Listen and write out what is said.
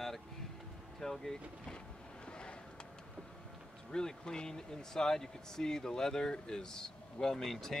Tailgate. It's really clean inside. You can see the leather is well maintained.